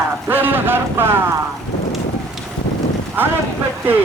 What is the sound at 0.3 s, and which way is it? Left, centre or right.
Speech, right.